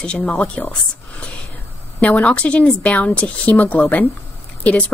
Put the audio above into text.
Oxygen molecules. Now, when oxygen is bound to hemoglobin, it is